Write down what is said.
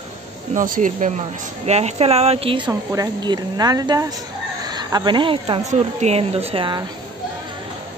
No sirve más. Ya este lado aquí son puras guirnaldas. Apenas están surtiendo, o sea.